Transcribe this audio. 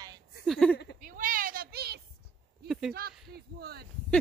Beware the beast! He stalks these woods.